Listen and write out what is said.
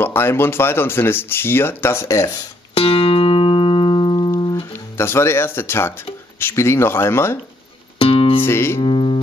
Nur ein Bund weiter und findest hier das F. Das war der erste Takt. Ich spiele ihn noch einmal. C.